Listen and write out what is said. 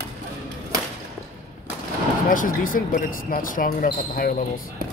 Smash is decent, but it's not strong enough at the higher levels.